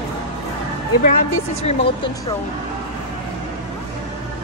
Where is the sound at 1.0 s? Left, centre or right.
Left.